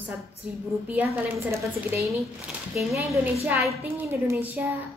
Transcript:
Ribu rupiah kalian bisa dapat segede ini. Kayaknya Indonesia, I think in Indonesia.